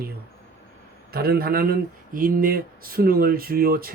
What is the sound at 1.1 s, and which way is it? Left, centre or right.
Speech, right.